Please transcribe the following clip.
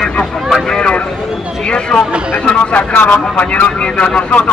Compañeros, si eso no se acaba, compañeros, mientras nosotros.